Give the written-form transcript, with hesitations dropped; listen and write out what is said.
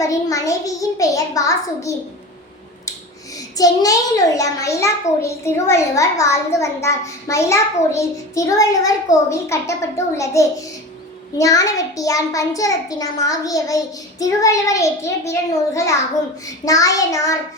மனைவியின் பெயர் வாசுகி. சென்னையில் உள்ள மயிலாப்பூரில் திருவள்ளுவர் வாழ்ந்து வந்தார். மயிலாப்பூரில் திருவள்ளுவர் கோவில் கட்டப்பட்டு உள்ளது. ஞானவெட்டியான், பஞ்சரத்தினம் ஆகியவை திருவள்ளுவர் இயற்றிய பிற நூல்கள் ஆகும். நாயனார்.